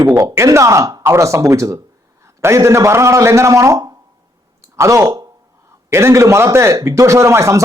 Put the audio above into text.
പോകാം. എന്താണ് അവിടെ സംഭവിച്ചത്? രാജ്യത്തിന്റെ ഭരണഘടനാ ലംഘനമാണോ, അതോ ഏതെങ്കിലും മതത്തെ വിദ്വേഷപരമായി?